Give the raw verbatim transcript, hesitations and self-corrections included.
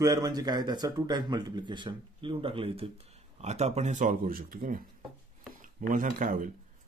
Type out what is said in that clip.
Square म्हणजे काय? त्याचा two times multiplication लिहून टाकलं इथे. आता आपण हे सॉल्व्ह करू शकतो की नाही? मग मला सांग, काय होईल?